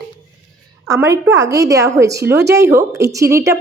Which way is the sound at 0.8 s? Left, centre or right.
Centre.